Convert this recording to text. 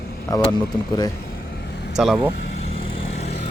আবার নতুন করে চালাবো।